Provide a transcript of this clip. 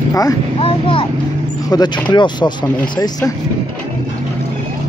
ها؟ خود چقری آستا آستا می‌رن، صحیح است؟